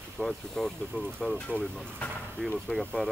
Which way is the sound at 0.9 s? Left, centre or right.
Right.